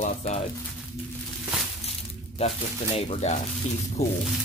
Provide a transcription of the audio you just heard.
Outside. That's just the neighbor guy. He's cool.